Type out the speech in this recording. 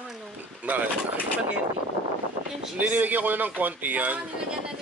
Bakit? Spaghetti. Hindi, nilagyan ko na ng konti yan. Nilagyan na.